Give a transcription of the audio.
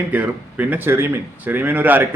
കയറും. പിന്നെ ചെറിയ മീൻ ഒരു അര